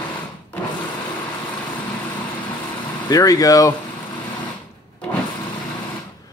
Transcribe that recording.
There we go.